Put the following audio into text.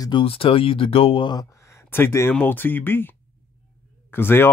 Dudes tell you to go take the MOTB, because they